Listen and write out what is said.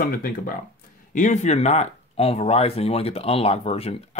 Something to think about. Even if you're not on Verizon, you want to get the unlocked version.